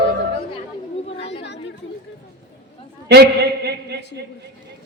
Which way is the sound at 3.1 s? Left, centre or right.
Right.